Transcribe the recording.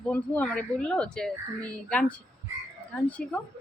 বন্ধু আমারে বলল যে তুমি গান শিখো, গান শিখো।